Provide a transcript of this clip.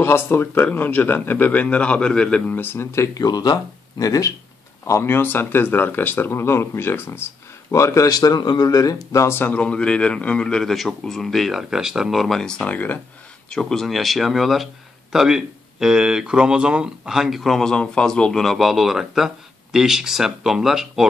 Hastalıkların önceden ebeveynlere haber verilebilmesinin tek yolu da nedir? Amniyosentezdir arkadaşlar. Bunu da unutmayacaksınız. Bu arkadaşların ömürleri, Down sendromlu bireylerin ömürleri de çok uzun değil arkadaşlar. Normal insana göre. Çok uzun yaşayamıyorlar. Tabi kromozomun hangi kromozomun fazla olduğuna bağlı olarak da değişik semptomlar